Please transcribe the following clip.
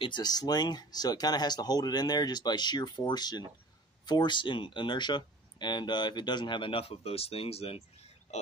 It's a sling, so it kind of has to hold it in there just by sheer force and inertia. And if it doesn't have enough of those things, then